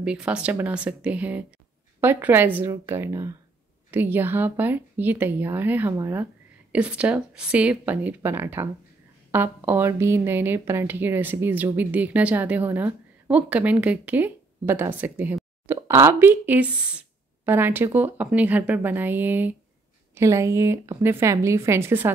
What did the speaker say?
Breakfast बना सकते हैं, पर ट्राई ज़रूर करना। तो यहाँ पर ये तैयार है हमारा स्टफ सेव पनीर पराठा। आप और भी नए नए पराठे की रेसिपीज़ जो भी देखना चाहते हो ना, वो कमेंट करके बता सकते हैं। तो आप भी इस पराठे को अपने घर पर बनाइए, खिलाइए अपने फैमिली फ्रेंड्स के साथ।